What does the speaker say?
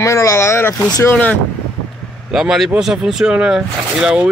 Menos la ladera funciona, la mariposa funciona y la bobina.